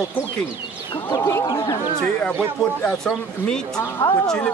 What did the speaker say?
Cooking. Cooking? See, we put some meat with chili.